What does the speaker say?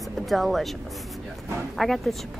Delicious. I got the Chipotle.